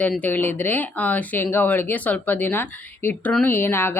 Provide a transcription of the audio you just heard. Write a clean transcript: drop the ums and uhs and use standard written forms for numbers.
ಅಂತೇಳಿದರೆ ಶೇಂಗಾ ಹೋಳಿಗೆ ಸ್ವಲ್ಪ ದಿನ ಇಟ್ಟರೂ ಏನಾಗಲ್ಲ.